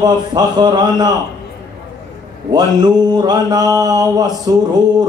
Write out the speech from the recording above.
व फ़ख़राना व नूरना व सुरूर।